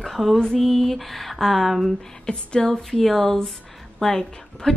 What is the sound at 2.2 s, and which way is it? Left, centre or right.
Speech, centre.